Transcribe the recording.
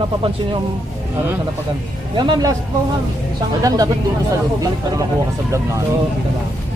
Napapansin yung ano, sa lapagan. Yeah, ma'am, last po, ma'am. Isang Madam, dapat doon ko sa loob din para makuha ka sa vlog namin. So,